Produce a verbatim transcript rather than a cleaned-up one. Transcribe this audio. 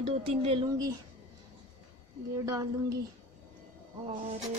दो तीन ले लूँगी, ये डाल लूँगी। और।